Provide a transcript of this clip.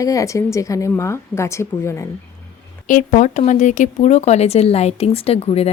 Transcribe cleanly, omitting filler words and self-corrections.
জায়গায় আছেন যেখানে মা গাছে পুজো নেন। এরপর তোমাদেরকে পুরো কলেজের লাইটিংসটা ঘুরে।